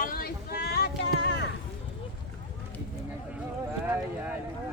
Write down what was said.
ลอยฟ้าจ้า ยังไงก็ดีไปยาย